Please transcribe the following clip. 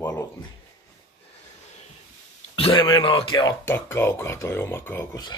Valot, niin se ei meinaa oikein ottaa kaukaa toi oma kaukosäädin.